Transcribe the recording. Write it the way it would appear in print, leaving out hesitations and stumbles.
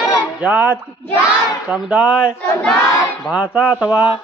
जाति, समुदाय, भाषा अथवा।